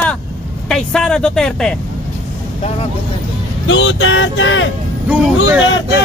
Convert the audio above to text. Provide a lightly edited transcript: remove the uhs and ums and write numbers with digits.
Kay Sara Duterte. Duterte! Duterte!